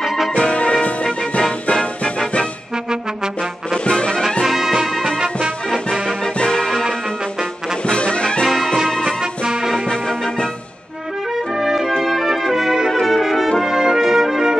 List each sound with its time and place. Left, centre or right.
0.3 s music: left
3.8 s music: left
4.5 s music: centre
4.7 s music: centre
6.4 s music: centre
7.8 s music: left
9.2 s music: centre
11.6 s music: centre
13.0 s brass instrument: centre